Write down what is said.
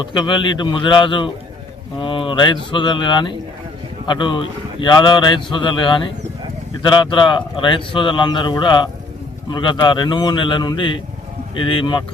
పొత్కపల్లి ఇటు ముదిరాజు రైతు సోదరులు కానీ, అటు యాదవ రైతు సోదరులు కానీ, ఇతరత్ర రైతు సోదరులందరూ కూడా గత 2-3 నెలల నుండి ఇది మా